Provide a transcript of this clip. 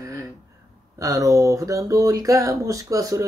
普段通りか、もしくはそれ